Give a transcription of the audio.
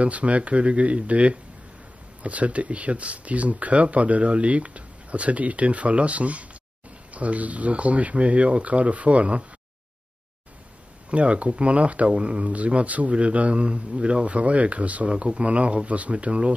Ganz merkwürdige Idee, als hätte ich jetzt diesen Körper, der da liegt, als hätte ich den verlassen. Also so komme ich mir hier auch gerade vor, ne? Ja, guck mal nach da unten. Sieh mal zu, wie du dann wieder auf die Reihe kriegst. Oder guck mal nach, ob was mit dem los